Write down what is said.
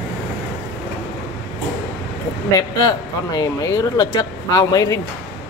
Đẹp đó, con này máy rất là chất, bao máy rin.